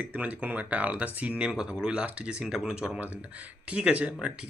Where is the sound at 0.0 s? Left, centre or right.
Right.